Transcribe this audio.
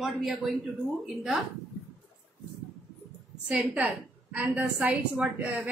What we are going to do in the center and the sides, what